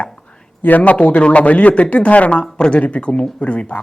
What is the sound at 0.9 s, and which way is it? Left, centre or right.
A man's voice, left.